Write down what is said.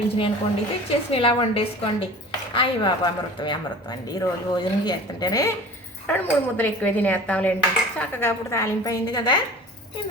అనుకోండి, తెచ్చేసి ఇలా వండేసుకోండి. అయ్యి బాబా అమృతం అమృతం అండి. ఈరోజు భోజనం చేస్తుంటేనే 2-3 ముద్దలు ఎక్కువే తినేస్తాంలేండి. చక్కగా ఇప్పుడు తాలింపు అయింది కదా.